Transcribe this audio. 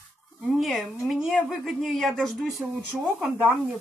Не, мне выгоднее, я дождусь лучше окон, да, мне.